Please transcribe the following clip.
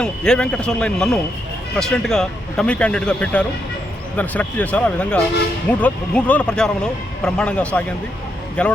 ఏ వెంకటేశ్వర్లు నన్ను ప్రెసిడెంట్గా డమ్మీ క్యాండిడేట్గా పెట్టారు, దాన్ని సెలెక్ట్ చేశారు. ఆ విధంగా 3 రోజుల ప్రచారంలో బ్రహ్మాండంగా సాగింది. గెలవడం.